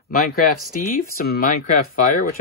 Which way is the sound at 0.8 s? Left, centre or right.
Left.